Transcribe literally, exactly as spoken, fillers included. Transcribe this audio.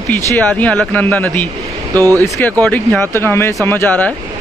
पीछे आ रही है अलकनंदा नदी, तो इसके अकॉर्डिंग जहाँ तक हमें समझ आ रहा है।